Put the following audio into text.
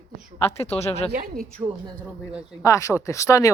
А ти теж вже. А я нічого не зробила сьогодні. А що ти? Штани.